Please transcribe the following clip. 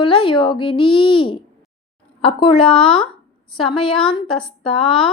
యోగిని. అకుళా సమయాంతస్థా.